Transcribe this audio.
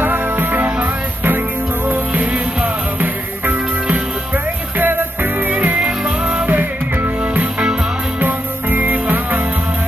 My heart's like an open highway. The rain said I see it my way. I wanna leave.